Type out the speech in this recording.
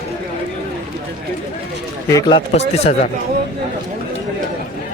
1,35,000.